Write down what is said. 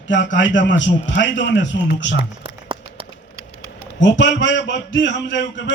કે આ કાયદામાં શું ફાયદો ને શું નુકસાન. ગોપાલભાઈએ બધી સમજાવ્યું કે ભાઈ.